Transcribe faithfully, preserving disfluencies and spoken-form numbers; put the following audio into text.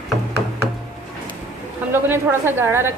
हम लोगों ने थोड़ा सा गाढ़ा रखा।